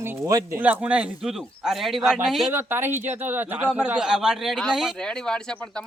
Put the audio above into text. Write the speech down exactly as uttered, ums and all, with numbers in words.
હોય જ ને. ઓલા ખૂણાએ લીધું તું. આ રેડી વાડ નહીં. આ બધે તો તારે હી જતો હતો. જો તો અમારે તો આ વાડ રેડી નહીં. રેડી વાડ છે પણ.